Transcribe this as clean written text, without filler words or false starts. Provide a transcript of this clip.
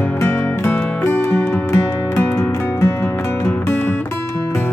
(no speech)